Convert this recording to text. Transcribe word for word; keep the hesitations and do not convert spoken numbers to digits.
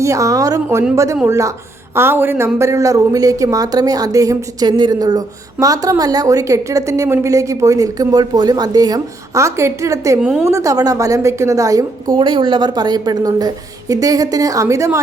ഈ ആറും ഒൻപതുമുള്ള ആ ഒരു നമ്പറിലുള്ള റൂമിലേക്ക് മാത്രമേ അദ്ദേഹം ചെന്നിരുന്നുള്ളൂ. മാത്രമല്ല, ഒരു കെട്ടിടത്തിന്റെ മുൻപിലേക്ക് പോയി നിൽക്കുമ്പോൾ പോലും അദ്ദേഹം ആ കെട്ടിടത്തെ മൂന്ന് തവണ വലം വെക്കുന്നതായും കൂടെയുള്ളവർ പറയപ്പെടുന്നുണ്ട്. ഇദ്ദേഹത്തിന് അമിതമായ.